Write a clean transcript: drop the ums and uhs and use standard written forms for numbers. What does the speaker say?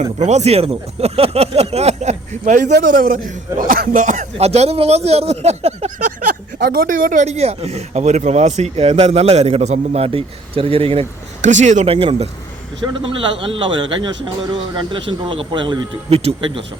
പ്രവാസിയായിരുന്നു. നൈസായിട്ട് പറയാം, അച്ഛനും പ്രവാസിയായിരുന്നു. അങ്ങോട്ടും ഇങ്ങോട്ടും അടിക്കുക. അപ്പോൾ ഒരു പ്രവാസി എന്തായാലും നല്ല കാര്യം കേട്ടോ. സ്വന്തം നാട്ടിൽ ചെറിയ ചെറിയ ഇങ്ങനെ കൃഷി ചെയ്തുകൊണ്ട് എങ്ങനെയുണ്ട്? കൃഷി കൊണ്ട് നമ്മൾ നല്ല ലാഭമായിരുന്നു. കഴിഞ്ഞ വർഷം ഞങ്ങളൊരു 2 ലക്ഷം രൂപ കപ്പോൾ ഞങ്ങൾ വിറ്റു. വിറ്റു. കഴിഞ്ഞ വർഷം.